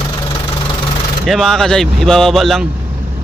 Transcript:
Yan mga kajay, ibababa lang.